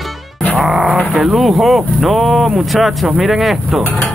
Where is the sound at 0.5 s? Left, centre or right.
Centre.